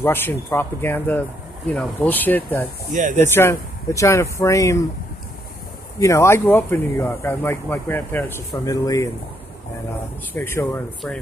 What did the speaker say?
Russian propaganda, you know, bullshit that they're trying to frame. You know, I grew up in New York. My grandparents are from Italy, and just make sure we're in the frame.